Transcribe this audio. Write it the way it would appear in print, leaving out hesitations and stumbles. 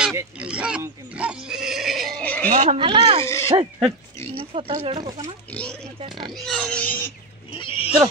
ᱱᱚᱣᱟ ᱦᱚᱸ ᱟᱞᱚ᱾ ᱯᱷᱳᱴᱳ ᱜᱮ ᱚᱰᱚᱠᱚᱜ ᱠᱟᱱᱟ᱾ ᱪᱚᱞᱚ᱾